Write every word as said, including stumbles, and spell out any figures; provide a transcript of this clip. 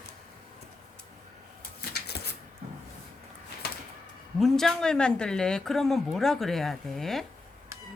문장을 만들래. 그러면 뭐라 그래야 돼?